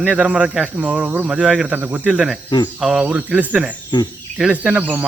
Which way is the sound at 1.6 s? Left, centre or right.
Right.